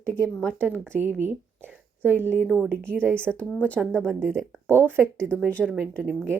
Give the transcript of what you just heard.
ಒಟ್ಟಿಗೆ mutton gravy. So ಇಲ್ಲಿ ನೋಡಿ, ಗೀ ರೈಸ ತುಂಬ ಚೆಂದ ಬಂದಿದೆ. ಪರ್ಫೆಕ್ಟ್ ಇದು ಮೆಷರ್ಮೆಂಟು ನಿಮಗೆ.